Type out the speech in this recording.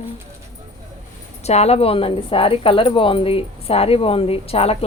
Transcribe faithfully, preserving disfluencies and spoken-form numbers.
చాలా బాగుందండి శారీ. కలర్ బాగుంది, శారీ బాగుంది, చాలా.